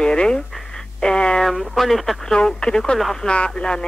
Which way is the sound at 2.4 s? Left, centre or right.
Centre.